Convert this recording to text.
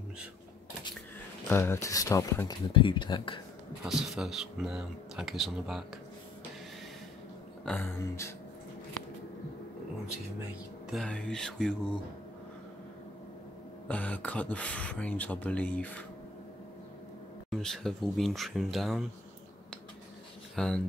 To start planking the poop deck. That's the first one there, that goes on the back. And once you've made those, we will cut the frames, I believe. Frames have all been trimmed down, and